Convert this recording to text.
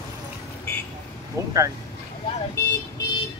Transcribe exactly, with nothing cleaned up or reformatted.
Bốn cây.